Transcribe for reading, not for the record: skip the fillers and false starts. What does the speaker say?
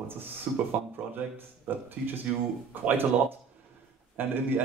It's a super fun project that teaches you quite a lot. And in the